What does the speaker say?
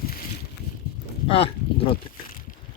А, дротик.